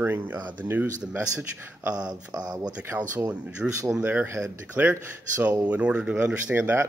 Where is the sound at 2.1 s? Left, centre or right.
Right.